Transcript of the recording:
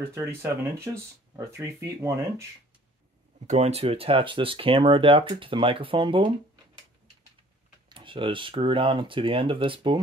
37 inches, or 3 feet 1 inch. I'm going to attach this camera adapter to the microphone boom. So just screw it on to the end of this boom.